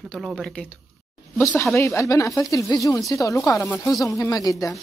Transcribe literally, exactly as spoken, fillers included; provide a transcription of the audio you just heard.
الله وبركاته. بصوا حبايب قلبي، أنا قفلت الفيديو ونسيت أقول لكم على ملحوظة مهمة جدا.